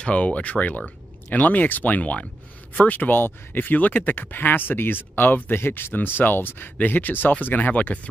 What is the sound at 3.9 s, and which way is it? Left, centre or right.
Speech, left.